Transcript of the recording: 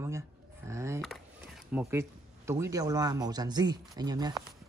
Nhé. Đấy. Một cái túi đeo loa màu dàn di anh em nhé.